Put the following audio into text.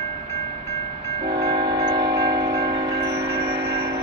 (no speech)